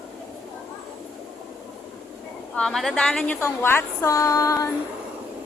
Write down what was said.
Oh, madadaanan nyo tong Watson.